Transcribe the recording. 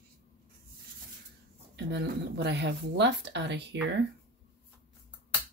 And then what I have left out of here.